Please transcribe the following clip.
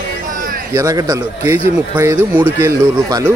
ఎర్రగడ్డలు కేజీ 35, 3 కేజీలు 100 రూపాయలు.